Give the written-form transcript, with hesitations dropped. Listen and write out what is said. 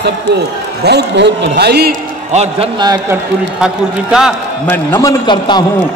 सबको बहुत बहुत बधाई और जननायक कर्पूरी ठाकुर जी का मैं नमन करता हूं।